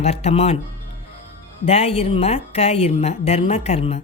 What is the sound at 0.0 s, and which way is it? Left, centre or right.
Speech, left.